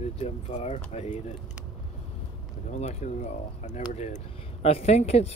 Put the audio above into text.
Gemfire. I hate it. I don't like it at all. I never did. I think it's